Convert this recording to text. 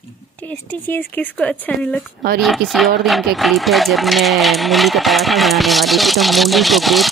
Tasty चीज़ किसको अच्छा नहीं लगता। और ये किसी और दिन के क्लिप है जब मैं मूली का पराठा बनाने वाली थी, तो मूली को ग्रेट।